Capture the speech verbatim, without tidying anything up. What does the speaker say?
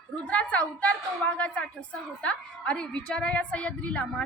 रुद्राचा अवतार तो वाघाचा ठसा होता. अरे विचारा या सह्याद्रीला.